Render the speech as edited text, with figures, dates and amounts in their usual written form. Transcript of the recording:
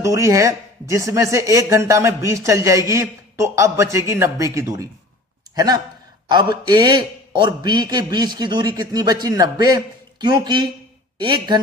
दूरी है जिसमें से 1 घंटा में 20 चल जाएगी, तो अब बचेगी 90 की दूरी, है ना। अब ए और बी के बीच की दूरी कितनी बची? 90, क्योंकि 1 घंटा।